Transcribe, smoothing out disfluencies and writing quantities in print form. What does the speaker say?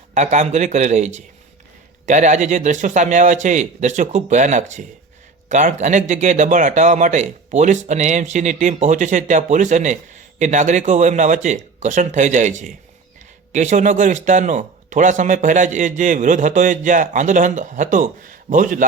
આ કામગીરી કરી રહી છે. ત્યારે આજે જે દ્રશ્યો સામે આવ્યા છે એ દ્રશ્યો ખૂબ ભયાનક છે, કારણ કે અનેક જગ્યાએ દબાણ હટાવવા માટે પોલીસ અને એએમસીની ટીમ પહોંચે છે, ત્યાં પોલીસ અને એ નાગરિકો એમના વચ્ચે ઘર્ષણ થઈ જાય છે. કેશવનગર વિસ્તારનો થોડા સમય પહેલાં જ એ જે વિરોધ હતો, એ જ્યાં આંદોલન હતું, બહુ જ.